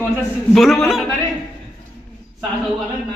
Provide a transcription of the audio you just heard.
बोलो बोलो। सास बहू वाला।